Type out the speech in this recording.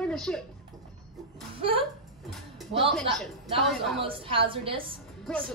Well, that was almost hazardous.